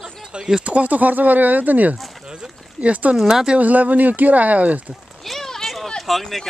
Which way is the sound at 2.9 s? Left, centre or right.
Right.